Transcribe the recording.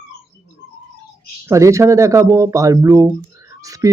আর এছাড়া দেখাবো পার ব্লু।